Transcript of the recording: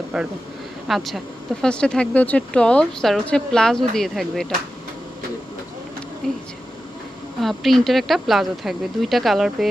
পারবেন। আচ্ছা, তো ফার্স্টে থাকবে হচ্ছে টপস আর হচ্ছে প্লাজো দিয়ে থাকবে এটা। এই যে প্রিন্টের একটা প্লাজো থাকবে, দুইটা কালার পেয়ে।